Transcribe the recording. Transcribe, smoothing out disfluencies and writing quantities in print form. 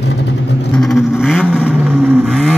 (no speech)